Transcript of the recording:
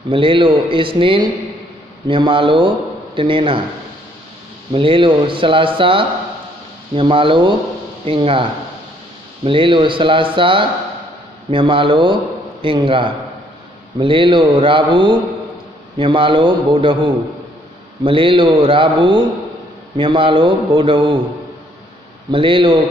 မလေးလို Isnin မြန်မာလိုတနင်္လာ။ မလေးလို Selasa မြန်မာလိုအင်္ဂါ။ မလေးလို Selasa မြန်မာလိုအင်္ဂါ။ မလေးလို Rabu မြန်မာလိုဗုဒ္ဓဟူ။ မလေးလို Rabu မြန်မာလိုဗုဒ္ဓဟူ။ မလေးလို။